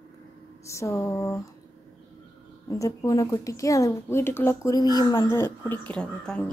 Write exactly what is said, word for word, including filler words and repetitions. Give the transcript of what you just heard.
So இந்த பூனைக்குட்டிக்கு அது வீட்டுக்குள்ளே குருவியும் வந்து குடிக்கிறது தண்ணி.